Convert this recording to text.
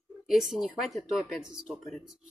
Если не хватит, то опять застопорится.